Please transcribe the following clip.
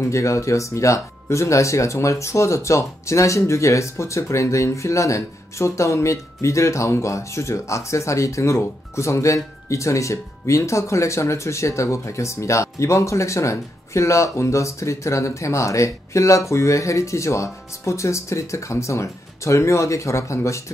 공개가 되었습니다. 요즘 날씨가 정말 추워졌죠? 지난 16일 스포츠 브랜드인 휠라는 short down 및 middle down과 슈즈, 액세서리 등으로 구성된 2020 winter 컬렉션을 출시했다고 밝혔습니다. 이번 컬렉션은 휠라 on the Street라는 테마 아래 휠라 고유의 heritage와 스포츠 street 감성을 절묘하게 결합한 것이